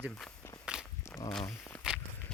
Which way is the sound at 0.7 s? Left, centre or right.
Centre.